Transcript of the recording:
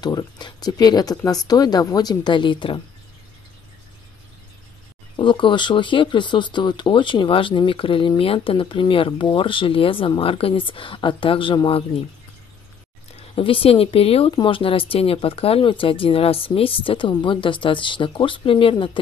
Теперь этот настой доводим до литра. В луковой шелухе присутствуют очень важные микроэлементы, например, бор, железо, марганец, а также магний. В весенний период можно растения подкармливать один раз в месяц, этого будет достаточно. Курс примерно